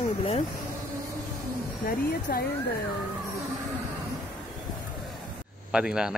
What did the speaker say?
இதுல நிறைய சைல்டு. பார்த்தீங்களா?